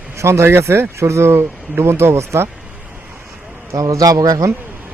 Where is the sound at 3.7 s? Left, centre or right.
Right.